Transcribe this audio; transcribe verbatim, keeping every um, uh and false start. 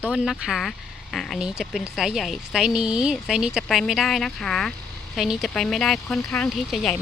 ต้นนะคะอ่าอันนี้จะเป็นไซส์ใหญ่ไซส์นี้ไซส์นี้จะไปไม่ได้นะคะ ไซส์นี้จะไปไม่ได้ค่อนข้างที่จะใหญ่